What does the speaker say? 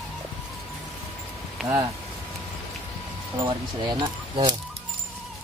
Nah, kalau wargi sadayana, tuh.